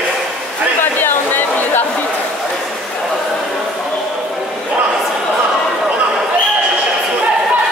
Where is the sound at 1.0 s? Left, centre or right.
Left.